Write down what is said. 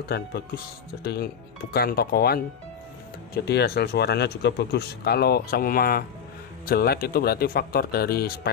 Dan bagus, jadi bukan tokoan, jadi hasil suaranya juga bagus. Kalau sama jelek itu berarti faktor dari